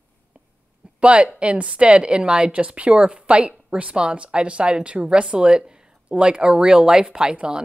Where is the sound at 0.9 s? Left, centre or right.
Right.